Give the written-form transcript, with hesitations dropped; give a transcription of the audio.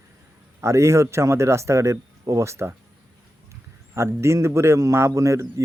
আর এই হচ্ছে আমাদের রাস্তাঘাটের অবস্থা। আর দিন দুপুরে মা বোনের।